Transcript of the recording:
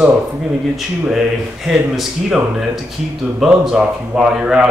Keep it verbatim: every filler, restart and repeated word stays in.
So if you're gonna get you a head mosquito net to keep the bugs off you while you're out.